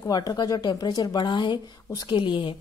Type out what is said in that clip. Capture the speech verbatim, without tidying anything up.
Water का जो temperature बढ़ा है उसके लिए है।